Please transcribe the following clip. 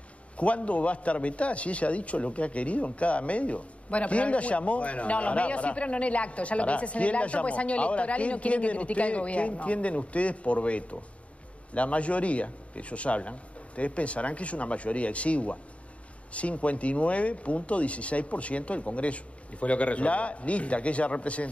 ¿Cuándo va a estar vetada si ella ha dicho lo que ha querido en cada medio? Bueno, ¿quién la llamó? Bueno, no, los medios sí, pero no en el acto. Ya lo que dices en el acto, pues año electoral y no quieren que critique al gobierno. ¿Qué entienden ustedes por veto? La mayoría, que ellos hablan, ustedes pensarán que es una mayoría exigua. 59.16% del Congreso. Y fue lo que resolvió. La lista que ella representa.